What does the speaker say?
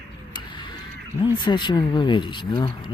No i co ja ci mogę powiedzieć, no.